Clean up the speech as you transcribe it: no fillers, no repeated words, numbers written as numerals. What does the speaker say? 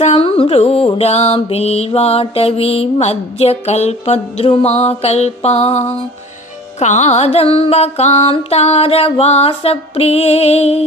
సంరూఢాం బిల్వాటవీ మధ్యకల్పద్రుమాకల్పా కాదంబ కాంతారవాసప్రియే.